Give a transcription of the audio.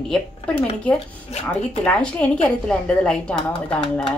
എപ്പോഴും എനിക്ക് അറിയത്തില്ല, ആക്ച്വലി എനിക്കറിയത്തില്ല എന്റേത് ലൈറ്റാണോ ഇതാണല്ലോ.